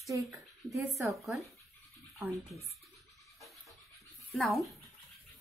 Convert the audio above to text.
Stick this circle on this. Now